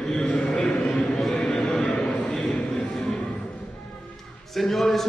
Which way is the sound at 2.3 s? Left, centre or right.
Left.